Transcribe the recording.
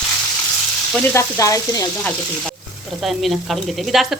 पनीर जास्त जाळायचे नाही, एकदम हलके फुलके. तर आता मी ना काढून घेते. मी जास्त.